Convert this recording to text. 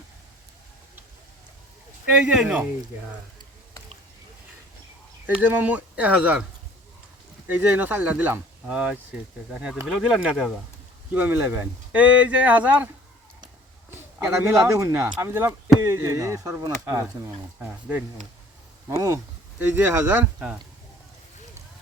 এই যে এই ন। এই যে, হ্যাঁ। এই যে মামু 1000, এই যে এনে চালটা দিলাম। আচ্ছা, আচ্ছা, আচ্ছা, বিলো দিলাম না দাদা। কিবা মিলাইবেন? এই যে 1000। কেটা মিলা দেখুন না। আমি দিলাম এই যে। এই সর্বনাশ করেছেন মামু। হ্যাঁ, দেন। মামু, এই যে 1000। হ্যাঁ।